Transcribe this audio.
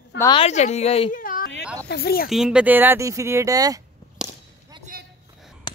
बाहर चली गई। 3 पे 13 थी, फ्री हिट है।